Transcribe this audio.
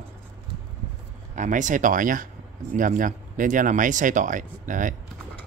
À, máy xay tỏi nhá, nhầm nhầm, lên cho em là máy xay tỏi. Đấy.